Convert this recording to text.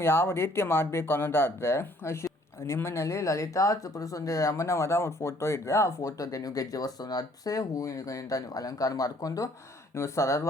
ಯಾವ ರೀತಿ ಮಾಡಬೇಕು ಅನ್ನೋದಾದರೆ, ನಿಮ್ಮನೇಲಿ ಲಲಿತಾ ತ್ರಿಪುರ ಸುಂದರಿ ಅಮ್ಮನವರ ಒಂದು ಫೋಟೋ ಇದ್ದರೆ ಆ ಫೋಟೋಗೆ ನೀವು ಗೆಜ್ಜೆ ವಸ್ತ್ರವನ್ನು ಅರ್ಪಿಸಿ, ಹೂವಿನಿಂದ ನೀವು ಅಲಂಕಾರ ಮಾಡಿಕೊಂಡು ನೀವು ಸರಳ.